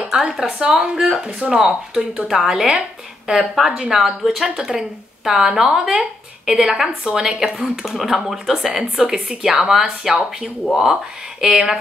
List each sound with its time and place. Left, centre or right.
0.2 s speech: centre